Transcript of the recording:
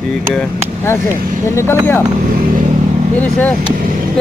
ठीक है। ऐसे ये निकल गया, फिर इसे।